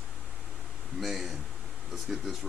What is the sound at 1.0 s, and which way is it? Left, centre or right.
Speech, centre.